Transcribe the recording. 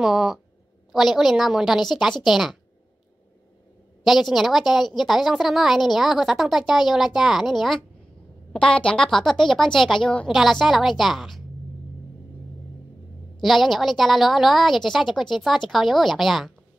Mus ua li ub li no mus nrog nws sib cav sib ceg na. Yog yus tsis nyiam nws ua ces yus tawm zoo xwb no mog, nws niam hu xov tooj tuaj caw yus los cas nws niam nqa riam nqa phom tuaj twb yus pob ntseg kom yus nkag los saib los ua li cas. Luag yuav nyiam ua li cas los luag ua luag, yus tsis saib ces kuj tsis txob tsis khau yus yom puas yog?